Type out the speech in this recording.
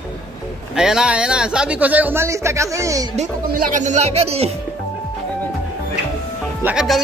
Ayan na, ayan na. Sabi ko sa'yo, umalis ka kasi. Dito kami lakad ng lakad eh. Lakad kami.